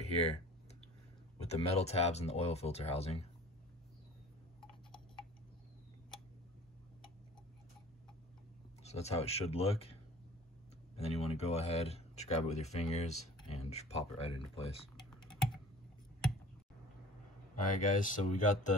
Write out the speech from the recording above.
Here with the metal tabs and the oil filter housing. So that's how it should look. And then you want to go ahead, just grab it with your fingers and just pop it right into place. All right guys, so we got the